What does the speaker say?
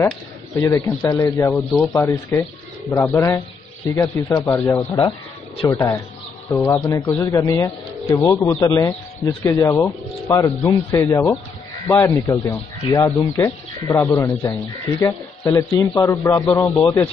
है। तो ये देखें, पहले जो है वो दो पर इसके बराबर हैं, ठीक है, तीसरा पर जो है वो थोड़ा छोटा है। तो आपने कोशिश करनी है कि वो कबूतर लें जिसके जो है वो पर दुम से जो है वो बाहर निकलते हों या दुम के बराबर होने चाहिए, ठीक है। पहले तीन पर बराबर हों, बहुत ही अच्छी।